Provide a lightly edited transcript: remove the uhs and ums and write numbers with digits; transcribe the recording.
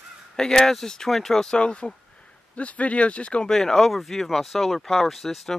Hey guys, this is 2012 Solarful. This video is just going to be an overview of my solar power system.